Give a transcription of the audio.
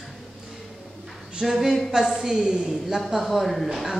Je vais passer la parole à